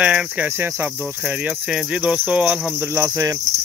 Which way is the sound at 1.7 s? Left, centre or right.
Centre.